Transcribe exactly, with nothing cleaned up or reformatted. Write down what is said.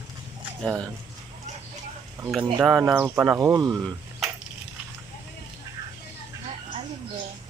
Yan. Ang ganda ng panahon. Alin ba?